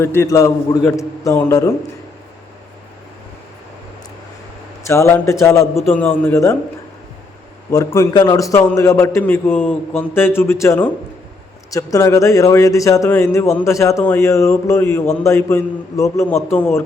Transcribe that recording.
పెట్టి ఇట్లా గుడి కడుతూ ఉన్నారు. చాలా అంటే చాలా అద్భుతంగా ఉంది కదా. వర్క్ ఇంకా నడుస్తూ ఉంది కాబట్టి మీకు కొంతే చూపించాను. చెప్తున్నా కదా, 25% అయింది. 100% అయ్యే లోపల, ఈ 100 అయిపోయిన లోపల మొత్తం వర్క్.